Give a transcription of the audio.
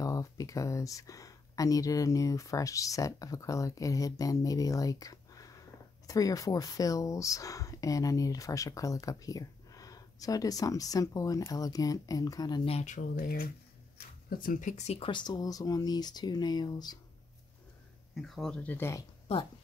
Off because I needed a new fresh set of acrylic. It had been maybe like 3 or 4 fills and I needed fresh acrylic up here. So I did something simple and elegant and kind of natural there. Put some pixie crystals on these two nails and called it a day. But